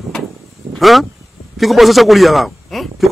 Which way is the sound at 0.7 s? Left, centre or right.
Centre.